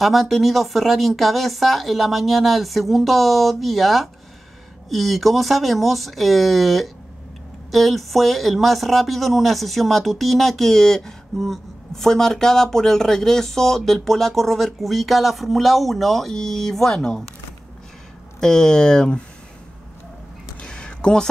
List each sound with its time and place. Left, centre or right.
0.0 s speech: centre
18.4 s speech: centre
20.6 s a sound: left